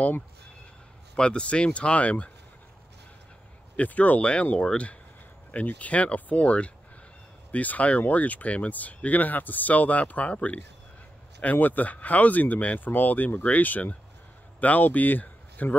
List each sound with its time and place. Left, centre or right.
1.1 s speech: centre
3.7 s speech: left